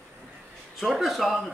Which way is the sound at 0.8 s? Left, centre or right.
Centre.